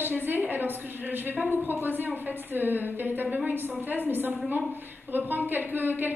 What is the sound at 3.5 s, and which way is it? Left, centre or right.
A woman's voice, right.